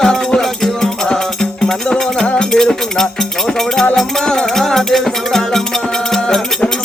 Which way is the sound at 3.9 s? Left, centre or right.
Centre.